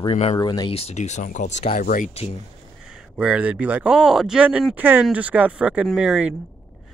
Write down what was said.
Remember when they used to do something called skywriting, where they'd be like, oh, Jen and Ken just got frickin' married.